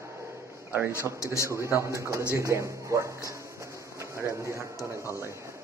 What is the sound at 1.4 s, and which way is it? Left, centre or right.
A man's voice, right.